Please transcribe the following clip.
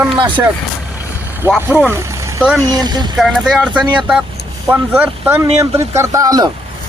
तणनाशक वापरून तण नियंत्रित करण्यातही अडचणी येतात, पण जर तण नियंत्रित करता आलं.